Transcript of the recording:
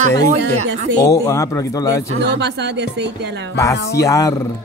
Aceite. De aceite. Oh, ah, pero quitó la H. No, pasada de aceite a la Vaciar.